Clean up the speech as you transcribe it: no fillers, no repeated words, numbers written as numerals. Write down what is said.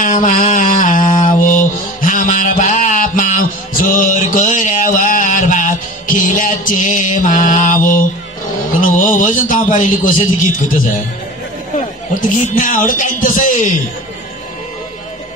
মাও আমার বাপ মাও জোর করে ওর ভাত খিলাচ্ছে মাও। কোন ও বলছেন তোমার পারিলি কোসে যে গীত করতেছে, ওর তো গীত না, ওটা কাঁদতেছে।